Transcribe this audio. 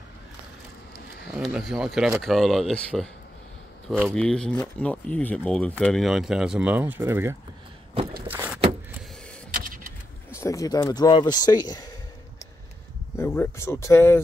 I don't know if I could have a car like this for 12 years and not use it more than 39,000 miles, but there we go. Let's take you down the driver's seat. No rips or tears.